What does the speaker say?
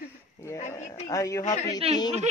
Yeah. Are you happy eating?